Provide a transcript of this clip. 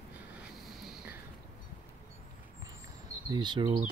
These are all